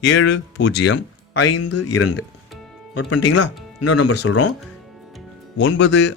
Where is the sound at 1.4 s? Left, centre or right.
Left.